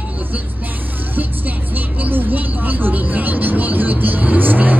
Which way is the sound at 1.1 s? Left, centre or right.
Right.